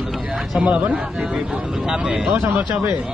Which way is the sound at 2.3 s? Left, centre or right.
Right.